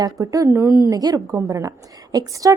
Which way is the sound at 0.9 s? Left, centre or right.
Right.